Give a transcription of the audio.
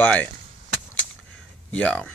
Buy it. Yo.